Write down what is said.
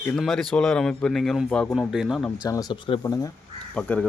இந்த மாதிரி சோலார் அமைப்பு நீங்களும் பார்க்கணும் அப்படின்னா நம்ம சேனலை சப்ஸ்கிரைப் பண்ணுங்கள். பக்கம் இருக்கிற.